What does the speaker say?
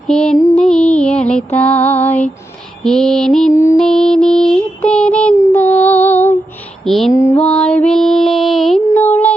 என்னை அழைத்தாய்? ஏன் என்னை நீ தெரிந்தாய்? என் வாழ்வில் ஏன்?